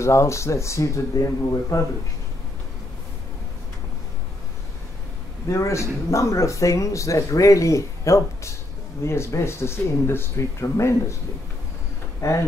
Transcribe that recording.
Results that suited them were published. There were a number of things that really helped the asbestos industry tremendously. And